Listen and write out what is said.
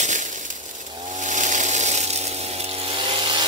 (no speech)